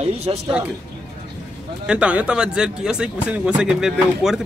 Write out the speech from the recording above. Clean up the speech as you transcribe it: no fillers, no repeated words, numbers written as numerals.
Aí já está. Ok. Então, eu estava a dizer que eu sei que vocês não conseguem ver bem o corte.